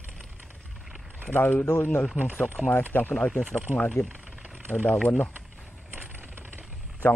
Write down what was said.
ក្តៅដូចនៅក្នុងស្រុកខ្មែរចង់ក្តៅជាងស្រុកខ្មែរទៀតនៅដាវិននោះ។